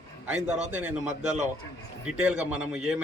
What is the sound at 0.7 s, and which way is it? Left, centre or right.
A man's voice, centre.